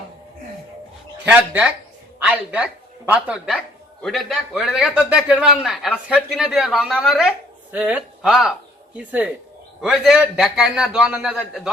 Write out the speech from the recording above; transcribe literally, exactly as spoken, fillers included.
খেত দেখ, আইল দেখ, বাতর দেখ, ওইটা দেখ, ওইটা দেখ, তোর দেখে পাম না। এটা সেট কিনে দিয়ে পাম না আমারে। সেট? হ্যাঁ। কি সেট? ওই যে দেখায় না দোয়ান না।